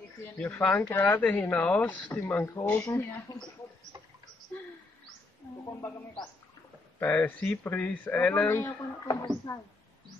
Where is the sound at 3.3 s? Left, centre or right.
Left.